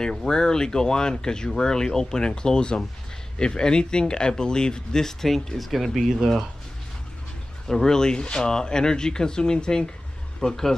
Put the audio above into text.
They rarely go on because you rarely open and close them. If anything, I believe this tank is going to be the really energy consuming tank because